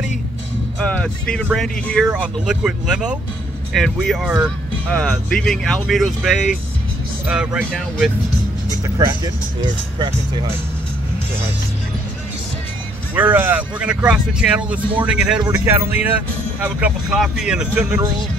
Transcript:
Steve and Brandy here on the Liquid Limo, and we are leaving Alamitos Bay right now with the Kraken. Kraken, say hi. Say hi. We're gonna cross the channel this morning and head over to Catalina, have a cup of coffee and a cinnamon roll.